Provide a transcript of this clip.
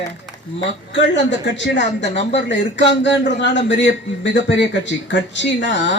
மக்கள் அந்த கட்சியில அந்த நம்பர்ல இருக்காங்கன்றதுனால மிகப்பெரிய கட்சி. கட்சினா.